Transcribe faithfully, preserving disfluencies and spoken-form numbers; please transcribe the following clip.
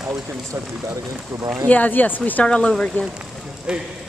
Are we going to start to do that again for Brian? Yeah, yes, we start all over again. Hey.